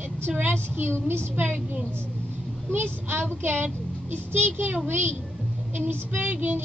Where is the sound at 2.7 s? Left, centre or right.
Right.